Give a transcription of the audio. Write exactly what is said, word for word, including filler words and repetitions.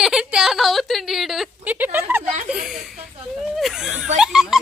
తేడా అవుతుండీడు.